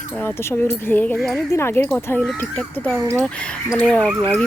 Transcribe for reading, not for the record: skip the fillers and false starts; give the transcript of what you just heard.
অত সব এগুলো ভেঙে গেছে। অনেক দিন আগের কথা এগুলো, ঠিকঠাক তো তাও আমার মানে।